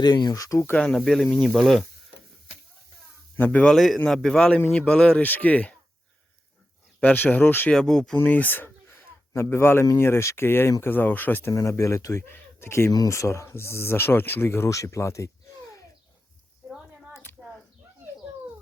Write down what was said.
Гривню штука, набили мені бали. Набивали мені бали рижки. Перші гроші я був поніс. Набивали мені рижки. Я їм казав, щось там набили той такий мусор. За що чоловік гроші платить.